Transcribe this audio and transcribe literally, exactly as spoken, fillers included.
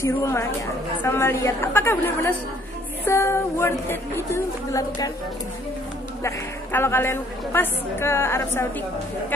Di rumah ya, sama lihat apakah benar-benar se worth it itu untuk dilakukan. Nah, kalau kalian pas ke Arab Saudi.